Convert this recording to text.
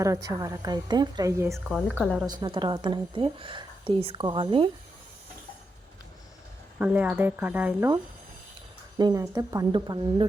వచ్చే వరకు అయితే ఫ్రై చేసుకోవాలి. కలర్ వచ్చిన తర్వాతనైతే తీసుకోవాలి. మళ్ళీ అదే కడాయిలో నేనైతే పండు.